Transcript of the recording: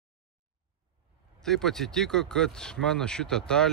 Taip atsitiko, kad mano šita.